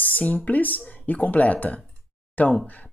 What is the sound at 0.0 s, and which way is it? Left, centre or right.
Speech, left.